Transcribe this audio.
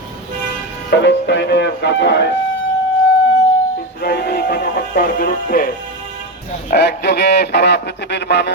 প্যালেস্টাইনের গাজায় ইসরায়েলি গণহত্যার বিরুদ্ধে একযোগে সারা পৃথিবীর মানুষ।